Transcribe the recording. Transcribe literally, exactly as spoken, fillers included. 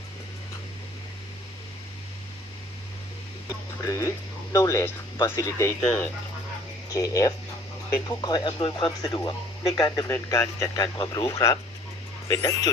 หรือ Knowledge Facilitator เค เอฟ เป็นผู้คอยอำนวยความสะดวกในการดำเนินการจัดการความรู้ครับ เป็นนักจุด